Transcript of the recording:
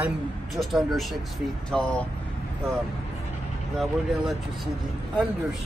I'm just under 6 feet tall. Now we're going to let you see the under.